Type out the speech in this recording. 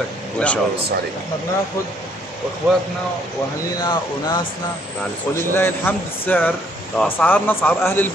ما شاء الله. عليك. إحنا بناخذ واخواتنا واهالينا وناسنا، ولله الحمد السعر اسعارنا أسعار أهل.